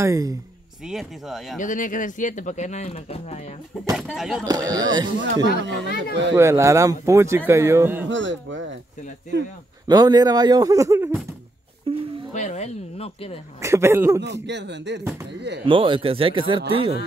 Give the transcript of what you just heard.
Ay. 7 hizo Dayana. Yo tenía que hacer 7 porque nadie me alcanzaba ya. Yo no podía. No se puede. Pues la gran puchica yo. No se puede. Se las tiro yo. Mejor ni graba yo. Pero él no quiere dejar. Qué pelo. No quiere rendirse. No, es que si hay que ser tío.